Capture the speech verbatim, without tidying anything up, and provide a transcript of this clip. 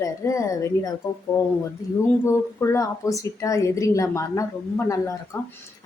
வெண்ணிலாவுக்கும் கோவம் வருது. இவங்களுக்குள்ள ஆப்போசிட்டாக எதிரிங்களாக மாறினா ரொம்ப நல்லாயிருக்கும்.